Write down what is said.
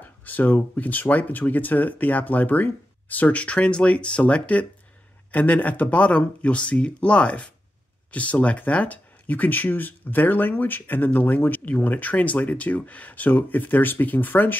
So we can swipe until we get to the app library, search translate, select it, and then at the bottom, you'll see live. Just select that. You can choose their language and then the language you want it translated to. So if they're speaking French,